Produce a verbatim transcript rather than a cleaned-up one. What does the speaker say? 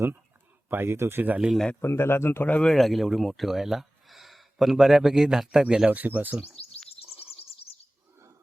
पाहिजे तशी झालेली नाहीत, पण त्याला अजून थोडा वेळ लागेल एवढी मोठी व्हायला. पण बऱ्यापैकी धरतात गेल्या वर्षीपासून.